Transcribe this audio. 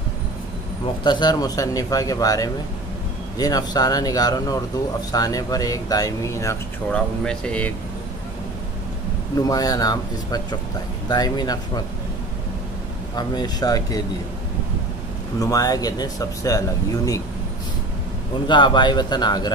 मुख्तसर मुसन्निफ़ा के बारे में, जिन अफसाना निगारों ने उर्दू अफसाने पर एक दायमी नक्श छोड़ा उनमें से एक नुमाया नाम इस्मत चुग़ताई। दायमी नक्श मतलब हमेशा के लिए, नुमाया कहते हैं सबसे अलग, यूनिक। उनका आबाई वतन आगरा।